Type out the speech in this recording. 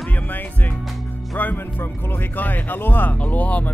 The amazing Roman from Kolohe Kai. Aloha. Aloha, my